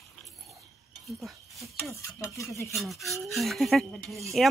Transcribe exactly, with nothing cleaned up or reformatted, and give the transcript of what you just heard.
বাহ। দেখছো? তরকারিটা দেখে নাও। এবার ঢেলে। এরম।